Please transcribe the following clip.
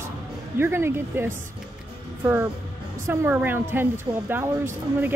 You're going to get this for somewhere around $10 to $12. I'm going to